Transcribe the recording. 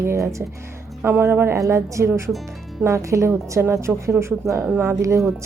গেছে। আমার আবার অ্যালার্জির ওষুধ না খেলে হচ্ছে না, চোখের ওষুধ না দিলে হচ্ছে।